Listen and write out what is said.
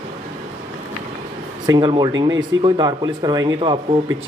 Single moulding में। इसी को धार पॉलिश करवाएंगे तो आपको